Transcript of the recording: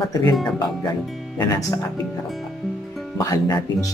Material na bagay na nasa ating harapan. Mahal natin siya.